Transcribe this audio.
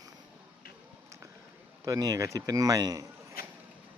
ตัวนี้ก็สิเป็นไม้